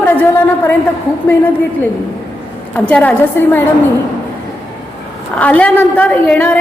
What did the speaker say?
प्रज्वलनापर्यंत खूप मेहनत घेतलेली. आमच्या राजश्री मॅडमनी आल्यानंतर येणाऱ्या.